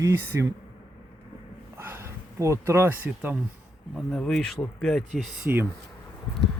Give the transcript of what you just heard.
8 по трасі там у мене вийшло 5,7.